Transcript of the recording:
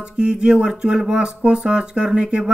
कीजिए। Virtual box को search करने के बाद।